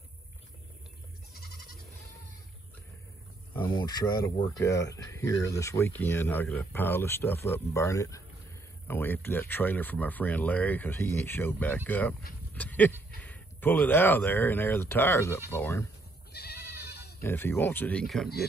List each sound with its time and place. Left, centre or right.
1.3 s goat: left
3.5 s speech: centre
16.3 s goat: left
17.2 s speech: centre